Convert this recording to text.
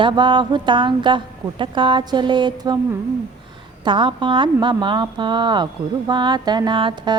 తవాహృతాంగః కుటకాచలే త్వం తాపాన్ మమాపా కురువాతనాథ.